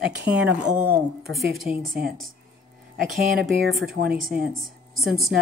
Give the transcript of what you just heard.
A can of oil for 15 cents. A can of beer for 20 cents. Some snow.